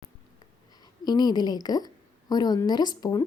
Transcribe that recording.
ഇനി ഇതിലേക്ക് ഒരു 1.5 സ്പൂൺ.